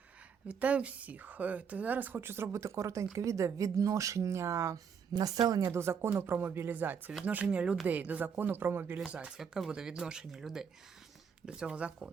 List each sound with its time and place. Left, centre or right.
0.4 s a woman's voice: centre; by 4.8 s right
5.1 s speech: right
5.7 s speech: right
9.0 s speech: centre